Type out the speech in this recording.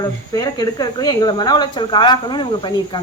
பேரை கெடுக்கிறதுக்கும் எங்களை மன உளைச்சலுக்கு ஆளாக்கணும்னு இவங்க பண்ணியிருக்காங்க.